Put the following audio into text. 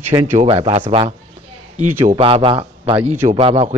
1988，1988，把1988。